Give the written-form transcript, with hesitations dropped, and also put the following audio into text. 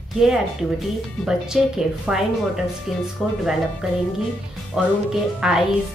ये एक्टिविटी बच्चे के fine motor skills को डेवलप करेंगी और उनके आईज,